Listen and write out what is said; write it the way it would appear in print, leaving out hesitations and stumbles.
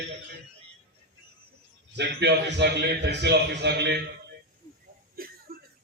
ZP office ಆಗಲಿ, tehsil office ಆಗಲಿ.